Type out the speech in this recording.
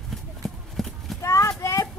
Tady.